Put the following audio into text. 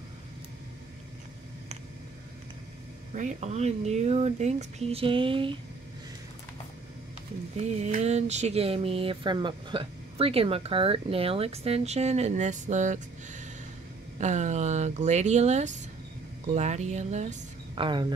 Right on, dude. Thanks, PJ. And then she gave me from freaking Makartt nail extension, and this looks Gladiolus. Gladiolus. I don't know.